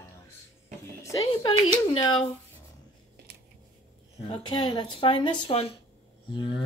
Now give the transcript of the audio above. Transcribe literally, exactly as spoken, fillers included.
Is anybody you know? Okay, let's find this one.